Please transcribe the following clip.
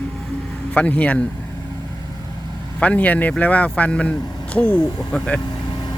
ฟันเหียน ฟันเหียนเนี่ยแปลว่าฟันมันทู่